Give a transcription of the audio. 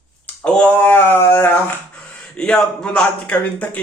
Ой, я от Монатіка, він такий.